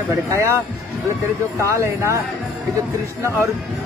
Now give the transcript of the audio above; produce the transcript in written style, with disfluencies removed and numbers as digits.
भड़काया, बोले तेरे जो काल है ना, ये जो कृष्ण और।